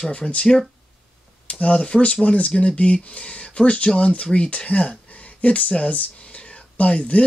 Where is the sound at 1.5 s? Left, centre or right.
Left.